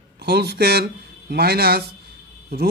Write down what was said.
Whole square minus.